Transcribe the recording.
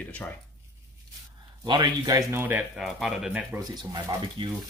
It a try. A lot of you guys know that part of the net proceeds from my barbecue